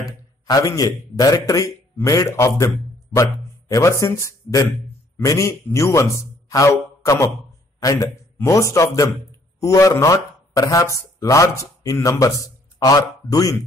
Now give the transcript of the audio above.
Having a directory made of them. But ever since then, many new ones have come up, and most of them, who are not perhaps large in numbers, are doing.